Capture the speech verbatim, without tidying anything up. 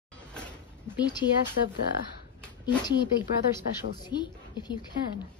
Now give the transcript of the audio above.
B T S of the E T Big Brother special, see if you can.